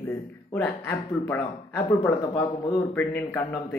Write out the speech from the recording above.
ஒரு ஆப்பிள் பழம், ஆப்பிள் பழத்தை பார்க்கும்போது ஒரு பெண்ணின் கன்னம்.